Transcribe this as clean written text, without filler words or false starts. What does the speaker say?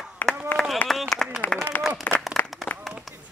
Brawo! Brawo! Brawo!